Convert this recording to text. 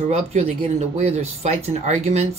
Interrupt you, they get in the way, there's fights and arguments.